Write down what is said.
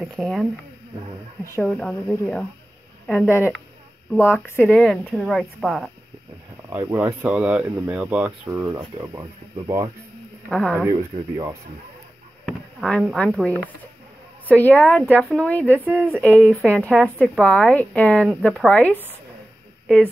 The can I showed on the video, and then it locks it in to the right spot. When I saw that in the mailbox, or not the mailbox, but the box, I knew it was going to be awesome. I'm pleased. So yeah, definitely this is a fantastic buy, and the price is